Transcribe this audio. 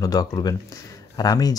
দোয়া করবেন। আর আমি।